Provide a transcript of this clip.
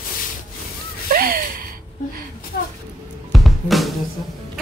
늦었어?